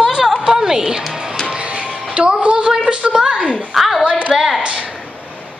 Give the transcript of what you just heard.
Close up on me. Door closes when you push the button. I like that.